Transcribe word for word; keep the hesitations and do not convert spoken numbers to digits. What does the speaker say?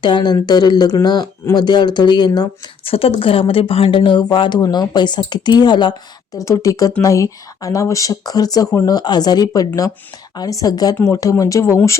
त्यानंतर लग्नामध्ये अडथळे येणं, सतत घरामध्ये भांडणं, वाद होणं, पैसा कितीही आला तर तो टिकत नाही, अनावश्यक खर्च होणं, आजारी पडणं आणि सगळ्यात मोठं म्हणजे वंश.